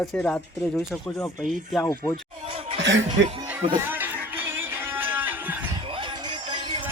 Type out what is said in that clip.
છે રાત્રે જોઈ શકો છો, ભાઈ ત્યાં ઊભો છે.